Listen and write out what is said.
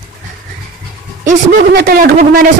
इस बुक में तो लगभग मैंने।